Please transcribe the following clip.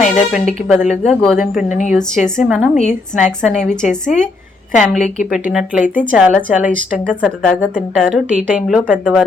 మైదా పిండికి బదులుగా గోధుమ పిండిని యూజ్ చేసి మనం ఈ స్నాక్స్ అనేవి చేసి ఫ్యామిలీకి పెట్టినట్లయితే చాలా చాలా ఇష్టంగా సరదాగా తింటారు. టీ టైంలో పెద్దవారు.